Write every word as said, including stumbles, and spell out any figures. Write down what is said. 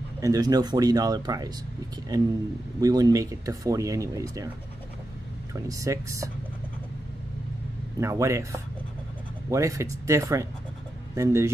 And there's no forty dollar prize. We can, and we wouldn't make it to forty anyways there. twenty-six. Now what if? What if it's different than the